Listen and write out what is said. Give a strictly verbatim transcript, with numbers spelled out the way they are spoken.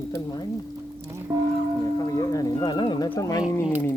ต้นไม้นี่ เนี่ยเข้าไปเยอะนะเห็นว่านั่งเห็นไหมต้นไม้นี่นี่นี่.